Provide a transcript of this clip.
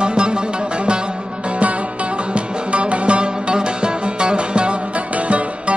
(no speech)